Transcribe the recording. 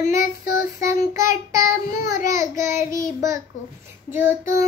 सो संकट मोर गरीब को, जो तुम।